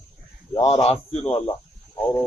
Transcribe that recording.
ಯಾರ ಆಸ್ತಿನೂ ಅಲ್ಲ. ಅವರ.